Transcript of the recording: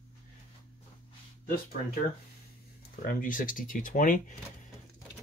This printer for MG6220.